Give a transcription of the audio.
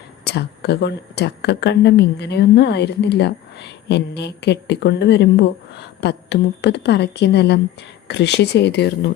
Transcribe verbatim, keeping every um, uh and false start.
ചക്ക കൊ ചക്കക്കണ്ടം ഇങ്ങനെയൊന്നും ആയിരുന്നില്ല. എന്നെ കെട്ടിക്കൊണ്ടു വരുമ്പോൾ പത്തു മുപ്പത് പറക്കി നിലം കൃഷി ചെയ്തിരുന്നു.